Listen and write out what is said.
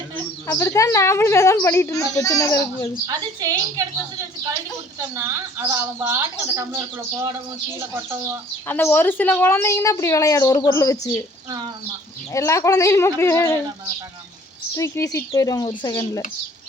அப்படித்தான் நாமளும் ஏதாவது பண்ணிட்டு இருந்தோம் சின்னதாக இருக்கும்போது. அது செயின் கிடைச்சிருச்சுன்னு வச்சு கழட்டி கொடுத்துட்டோம்னா அது அவன் பாட்டுக்கு அந்த டம்ளருக்குள்ள போடவும் கீழே கொட்டவும். அந்த ஒரு சில குழந்தைங்க தான் அப்படி விளையாடும் ஒரு பொருளை வச்சு. ஆமா. எல்லா குழந்தைங்களும் அப்படி விளையாடாது. விளையாட மாட்டாங்க. ஆமா. தூக்கி வீசிட்டு போயிடுவாங்க ஒரு செகண்ட்ல.